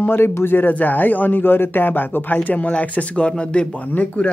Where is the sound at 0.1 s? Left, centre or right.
Left.